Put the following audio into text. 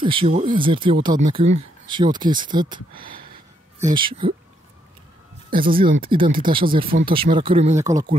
És jó, ezért jót ad nekünk, és jót készített. És ez az identitás azért fontos, mert a körülmények alakul.